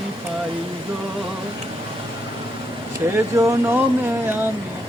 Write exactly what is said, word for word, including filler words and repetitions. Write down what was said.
পাই গো, সে জনমে আমি।